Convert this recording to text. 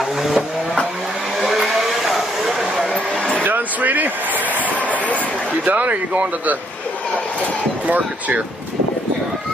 You done, sweetie? You done, or you going to the markets here?